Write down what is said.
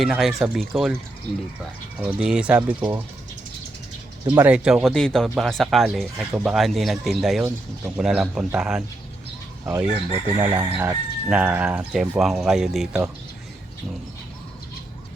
Na kayo sa Bicol. Hindi pa. O di sabi ko, dumaretso ako dito, baka sakali, ay ko baka hindi nagtinda yon. Doon ko na lang puntahan. O yun, buti na lang at na tiyempohan ko kayo dito.